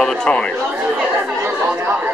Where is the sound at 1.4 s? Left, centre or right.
Right.